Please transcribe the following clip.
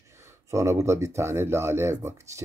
Sonra burada bir tane lale, bak.